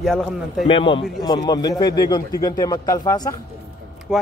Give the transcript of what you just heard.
Yàlla xam na tey. Mais moom dañ fay déggoon digganteem ak Talfa sax.